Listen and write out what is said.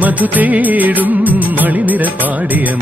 മധു തേടും മണിനിര പാടിയ.